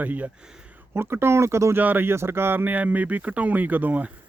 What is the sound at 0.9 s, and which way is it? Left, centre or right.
Speech, right.